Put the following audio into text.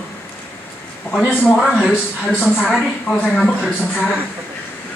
Pokoknya semua orang harus sengsara deh. Kalau saya ngambek harus sengsara.